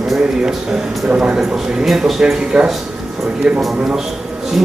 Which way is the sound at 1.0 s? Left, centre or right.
Centre.